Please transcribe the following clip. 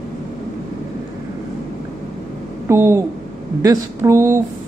To disprove